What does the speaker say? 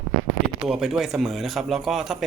ติดตัวไปด้วยเสมอนะครับ แล้วก็ถ้าเป็น